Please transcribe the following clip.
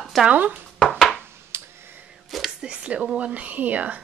Down. What's this little one here?